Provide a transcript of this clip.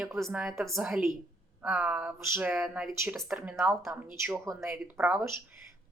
Як ви знаєте, взагалі вже навіть через термінал там нічого не відправиш.